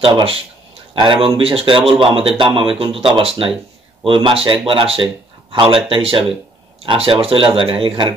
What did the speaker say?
দূতাবাস। আর এবং বিশেষ করে বলবো আমাদের দাম্মামে কোনো দূতাবাস নাই, ওই মাসে একবার আসে হাওলাত্তা হিসাবে আসে, আবার চলে যায়। এখানে।